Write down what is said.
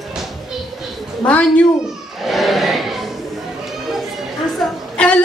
Manyu.